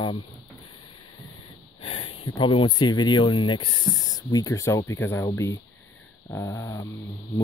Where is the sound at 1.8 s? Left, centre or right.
Left.